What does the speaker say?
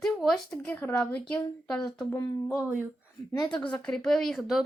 Ось таких равликів та за допомогою ниток закріпив їх до.